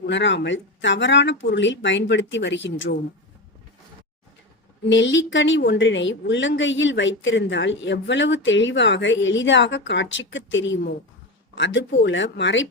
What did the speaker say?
உணராமல் தவறான பொருளில் பயன்படுத்தி வருகின்றோம். நெல்லிக்கனி ஒன்றினை உள்ளங்கையில் வைத்திருந்தால் எவ்வளவு தெளிவாக எளிதாகக் காட்சிக்குத் தெரியுமோ, அதுபோல மறைப்.